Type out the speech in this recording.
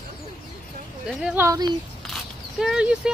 The hell all these? Girl, you see